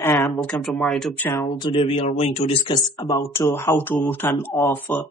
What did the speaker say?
And welcome to my YouTube channel. Today we are going to discuss about how to turn off.